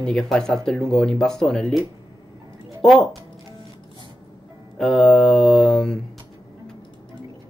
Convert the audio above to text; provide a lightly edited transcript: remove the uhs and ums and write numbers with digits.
Quindi che fa il salto in lungo con il bastone lì. O